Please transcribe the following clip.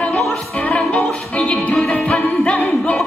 Scaramouche, Scaramouche, will you do the fandango?